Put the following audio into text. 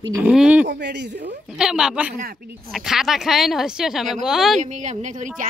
Comedy છે. એ બાપા, ખાતા ખાઈને હસ્યો છે અમે બોલ. અમને થોડી ચા.